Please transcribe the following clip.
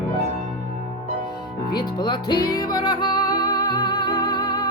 Відплати ворогам.